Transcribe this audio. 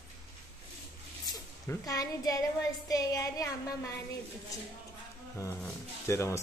కానీ జ్వరం వస్తే కానీ అమ్మ మానేపించింది. జ్వరం.